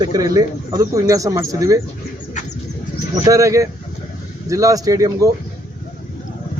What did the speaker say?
ಎಕರೆಯಲ್ಲಿ ಅದಕ್ಕೂ ವಿನ್ಯಾಸ ಮಾಡಿಸಿದ್ದೀವಿ. ಒಟ್ಟಾರೆಯಾಗಿ ಜಿಲ್ಲಾ ಸ್ಟೇಡಿಯಂಗೂ.